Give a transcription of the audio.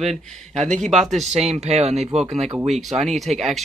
And I think he bought this same pair and they broke in like a week, so I need to take extra.